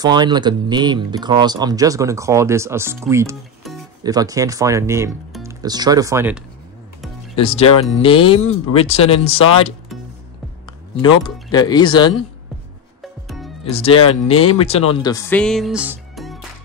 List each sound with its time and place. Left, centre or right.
0.0 s speech: centre
7.3 s speech: centre
11.5 s speech: centre
13.7 s speech: centre